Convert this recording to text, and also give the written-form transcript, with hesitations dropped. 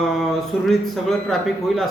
सुरळीत सगळं ट्रॅफिक होईल.